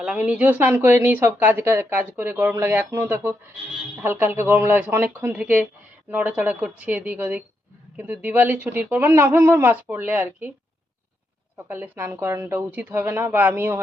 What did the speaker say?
আমি নিজেও স্নান করে নিই, সব কাজ কাজ করে গরম লাগে। এখনও দেখো হালকা হালকা গরম লাগছে, অনেকক্ষণ থেকে নড়াচড়া করছি এদিক ওদিক। কিন্তু দিওয়ালি ছুটির পর, মানে নভেম্বর মাস পড়লে আর কি, সকালে স্নান করানোটা উচিত হবে না, বা আমিও।